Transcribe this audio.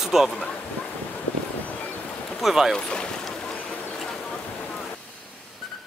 Cudowne. Pływają sobie.